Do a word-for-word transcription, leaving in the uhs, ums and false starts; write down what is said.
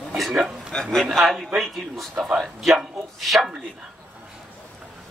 Gis nga, min ahli baytil Mustafa jamu shamlina.